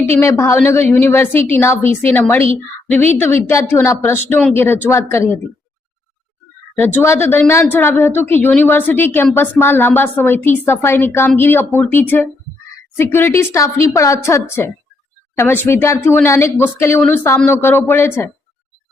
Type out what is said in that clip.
ટીમે ભાવનગર યુનિવર્સિટીના વીસીને મળી વિવિધ વિદ્યાર્થીઓના પ્રશ્નો અંગે રજૂઆત કરી હતી. રજૂઆત દરમિયાન જણાવ્યું હતું કે યુનિવર્સિટી કેમ્પસમાં લાંબા સમયથી સફાઈની કામગીરી અપૂરતી છે, સિક્યુરિટી સ્ટાફની પણ અછત છે, તેમજ વિદ્યાર્થીઓને અનેક મુશ્કેલીઓનો સામનો કરવો પડે છે.